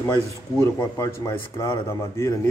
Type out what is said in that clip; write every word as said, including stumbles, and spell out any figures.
Mais escura com a parte mais clara da madeira.